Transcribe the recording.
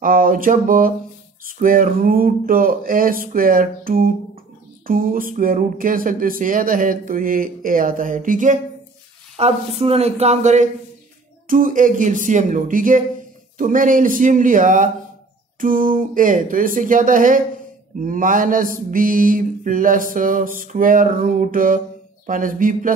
और जब square root a square 2 2 square root cancel तो इससे आता है तो ये ए आता है, ठीक है। अब स्टूडेंट एक काम करे, 2a की एलसीएम लो, ठीक है। तो मैंने एलसीएम लिया 2a, तो इससे क्या आता है minus b plus square root minus b plus।